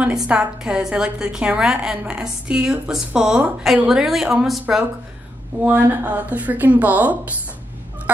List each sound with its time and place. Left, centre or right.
0.3 s a woman's voice: centre
5.6 s speech: right